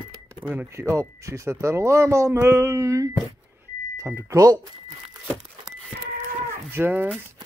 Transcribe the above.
We're gonna keep, oh, she set that alarm on me. Time to go. Jazz.